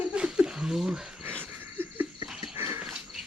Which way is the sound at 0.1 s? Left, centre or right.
Centre.